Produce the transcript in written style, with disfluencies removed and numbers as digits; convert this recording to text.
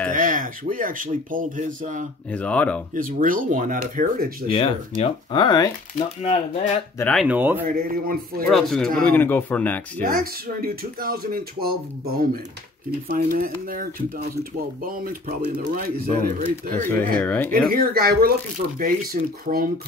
Dash. We actually pulled his auto, his real one out of Heritage this year. Yep. All right. Nothing out of that that I know of. All right, 81 Fleer. What else? What are we going to go for next here? Next, we're going to do 2012 Bowman. Can you find that in there? 2012 Bowman's probably in the right. Is that it right there? That's right here, right? In here, guy, we're looking for base and chrome.